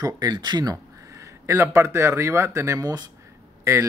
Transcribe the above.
El Chino. En la parte de arriba tenemos el